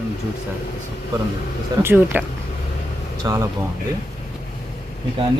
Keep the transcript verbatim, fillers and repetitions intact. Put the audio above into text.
Jute sari super ఉంది చూసారా? Jute. చాలా బాగుంది. మీకు అన్ని.